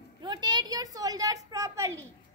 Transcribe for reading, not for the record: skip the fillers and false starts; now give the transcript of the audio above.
Rotate your shoulders properly.